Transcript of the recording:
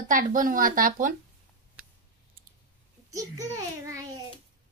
ताट बनवू आता आपण. तिकडे बाहेर.